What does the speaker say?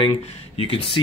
You can see